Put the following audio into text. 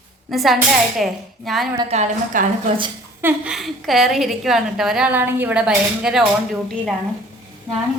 ഇന്ന് സൺഡേ ആയിട്ടേ ഞാനിവിടെ കാലുമ്മ കാലൊക്കെ വെച്ച് കയറി ഇരിക്കുവാണ് കേട്ടോ. ഒരാളാണെങ്കിൽ ഇവിടെ ഭയങ്കര ഓൺ ഡ്യൂട്ടിയിലാണ്. ഞാൻ.